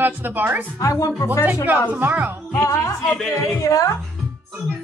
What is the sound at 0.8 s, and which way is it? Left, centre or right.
Speech, left.